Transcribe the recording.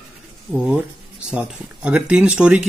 और 7 फुट। अगर 3 स्टोरी की।